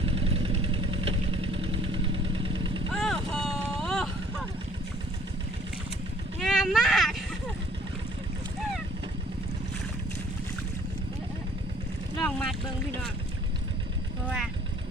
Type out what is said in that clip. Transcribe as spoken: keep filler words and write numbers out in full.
โอ้โห งามมาก ลองมัดเบิ่งพี่น้อง เพราะว่า